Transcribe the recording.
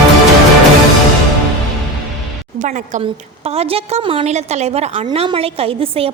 வணக்கம். பாஜக மாநில தலைவர் அண்ணாமலை கைது செய்ய.